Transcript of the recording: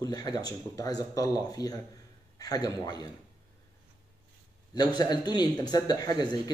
كل حاجة عشان كنت عايز اطلع فيها حاجة معينة. لو سألتوني انت مصدق حاجة زي كده؟